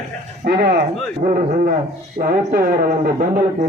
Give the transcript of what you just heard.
ಈಗ ಸಂಘ ಯಾವತ್ತೂ ಅವರ ಒಂದು ಬೆಂಬಲಕ್ಕೆ.